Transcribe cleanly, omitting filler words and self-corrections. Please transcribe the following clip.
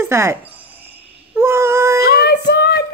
Is that? What?